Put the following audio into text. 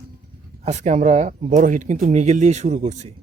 আজকে আমরা বড় হিট কিন্তু মৃগেল দিয়ে শুরু করছি।